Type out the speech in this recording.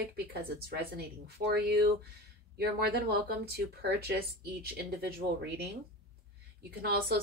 Because it's resonating for you. You're more than welcome to purchase each individual reading. You can also